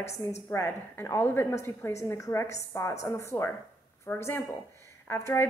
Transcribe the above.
X means bread, and all of it must be placed in the correct spots on the floor. For example, after I